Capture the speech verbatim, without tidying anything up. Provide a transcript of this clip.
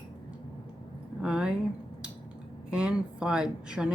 Ay N five Chanel.